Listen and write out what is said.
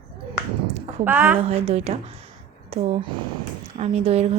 খুব ভালো হয় দইটা। তো আমি দইয়ের ঘর।